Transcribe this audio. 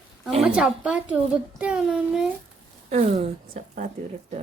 അമ്മ ചപ്പാത്തി ഉരുട്ടാണമ്മേ. ആ, ചപ്പാത്തി ഉരുട്ടുക.